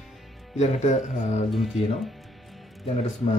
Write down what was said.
ඊළඟට ලුණු තියෙනවා. ඊළඟට.